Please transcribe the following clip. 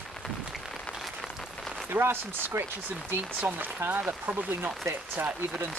There are some scratches and dents on the car. They're probably not that evident